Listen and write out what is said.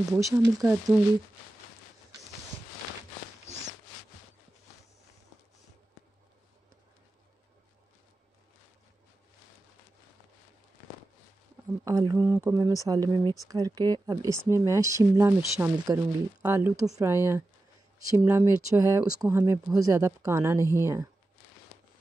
वो शामिल कर दूँगी। अब आलूओं को मैं मसाले में मिक्स करके अब इसमें मैं शिमला मिर्च शामिल करूँगी। आलू तो फ्राई हैं, शिमला मिर्च जो है उसको हमें बहुत ज़्यादा पकाना नहीं है।